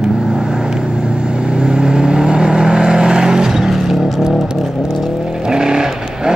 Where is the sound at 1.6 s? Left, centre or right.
Right.